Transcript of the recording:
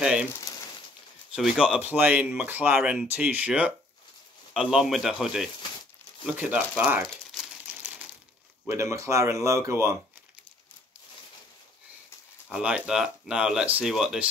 Came. So we got a plain McLaren t-shirt along with the hoodie. Look at that bag with the McLaren logo on. I like that. Now let's see what this